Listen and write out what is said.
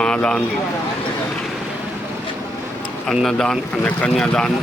મહાદાન, અન્નદાન અને કન્યાદાન.